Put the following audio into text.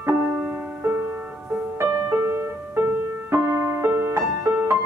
(no speech)